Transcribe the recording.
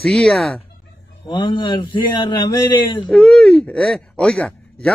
García. Juan García Ramírez. Uy, oiga, ya.